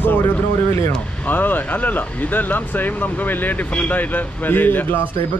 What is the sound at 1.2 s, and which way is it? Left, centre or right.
Speech, left.